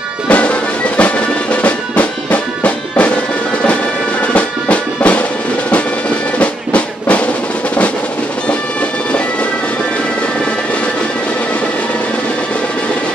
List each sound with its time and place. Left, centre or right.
0.3 s music: left
4.3 s music: left
6.4 s music: left